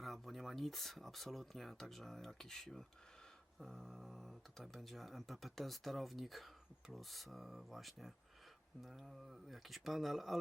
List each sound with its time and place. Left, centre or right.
0.0 s speech: centre